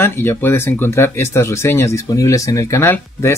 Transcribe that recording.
Y ya puedes encontrar estas reseñas disponibles en el canal. De